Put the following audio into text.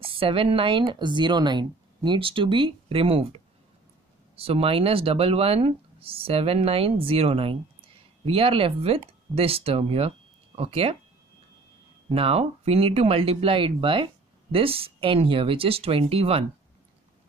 7909 needs to be removed. So minus 117909. We are left with this term here. Okay. Now we need to multiply it by this n here, which is 21.